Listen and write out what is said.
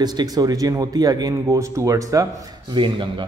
District से origin होती है, again goes towards the Wainganga.